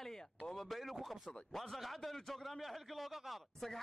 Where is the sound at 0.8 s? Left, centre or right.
Centre.